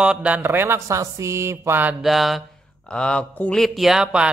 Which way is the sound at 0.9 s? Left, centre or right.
Right.